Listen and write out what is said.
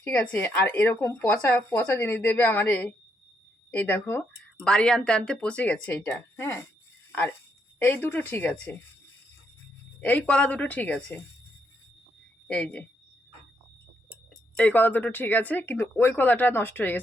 ঠিক আছে। আর এরকম পচা পচা জিনিস দেবে আমারে। এই দেখো, বাড়ি আনতে আনতে পচে গেছে এইটা, হ্যাঁ। আর এই দুটো ঠিক আছে, এই কলা দুটো ঠিক আছে, এই যে এই কলা দুটো ঠিক আছে, কিন্তু ওই কলাটা নষ্ট হয়ে গেছে।